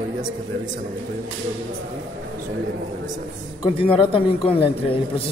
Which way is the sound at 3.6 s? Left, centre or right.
Left.